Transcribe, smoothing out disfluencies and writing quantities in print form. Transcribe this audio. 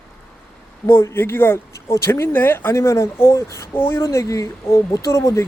뭐 얘기가 재밌네, 아니면은 이런 얘기 못 들어본 얘기.